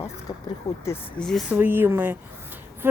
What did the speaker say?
Ласка, приходьте зі своїми.